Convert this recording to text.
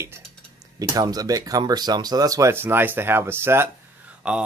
Becomes a bit cumbersome, so that's why it's nice to have a set.